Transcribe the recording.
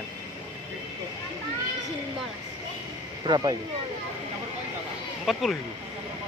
Berapa ini? 40.000.